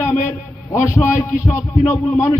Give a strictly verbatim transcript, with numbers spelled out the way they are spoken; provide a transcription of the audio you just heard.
গ্রামের অসহায় কৃষক তৃণমূল মানুষ।